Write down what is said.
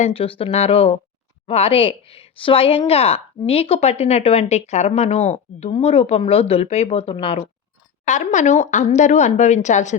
చూస్తున్నారో వారే స్వయంగా నీకు పట్టినటువంటి కర్మను దుమ్ము రూపంలో దులిపైపోతున్నారు. కర్మను అందరూ అనుభవించాల్సి.